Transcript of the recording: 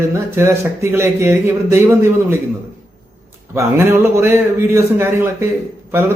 ചില ശക്തികളെയൊക്കെ ആയിരിക്കും ഇവർ ദൈവം ദൈവം എന്ന് വിളിക്കുന്നത്. അപ്പൊ അങ്ങനെയുള്ള കുറെ വീഡിയോസും കാര്യങ്ങളൊക്കെ പലയിടത്തും.